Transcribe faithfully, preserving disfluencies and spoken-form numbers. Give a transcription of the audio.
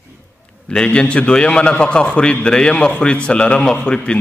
لیکن چې دویمه نفقه خوري، درېیمه خوري، څلورمه خوري.